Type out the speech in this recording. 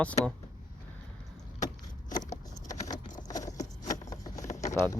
Масло. Так.